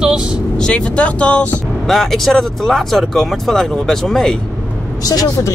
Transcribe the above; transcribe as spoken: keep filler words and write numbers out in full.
Zeven Turtles. Nou, ik zei dat we te laat zouden komen, maar het valt eigenlijk nog wel best wel mee. Zes over drie.